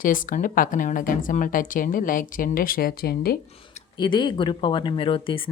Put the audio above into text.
చేసుకోండి. పక్కనే ఉన్న గంట సింబల్ టచ్ చేయండి, లైక్ చేయండి, షేర్ చేయండి. ఇది గురు పౌర్ణమి రోజు తీసిన.